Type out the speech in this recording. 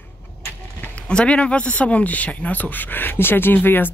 Zabieram was ze sobą dzisiaj. No cóż, dzisiaj dzień wyjazdu.